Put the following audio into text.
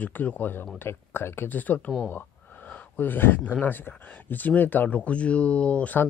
10キロ超えたもうでっかいケツしとると思うわ。これ、何話か。1メーター63。